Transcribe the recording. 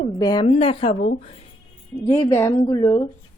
ব্যায়াম দেখাবো, যে ব্যায়ামগুলো।